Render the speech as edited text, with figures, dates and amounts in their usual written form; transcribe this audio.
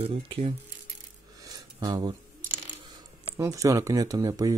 Руки. А, вот. Ну все, наконец-то у меня появилось.